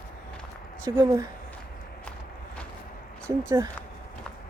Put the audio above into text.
지금은 진짜.